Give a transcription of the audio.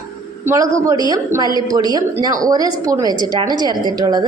മുളക് പൊടിയും മല്ലിപ്പൊടിയും ഞാൻ ഓരോ സ്പൂൺ വെച്ചിട്ടാണ് ചേർത്തിട്ടുള്ളത്.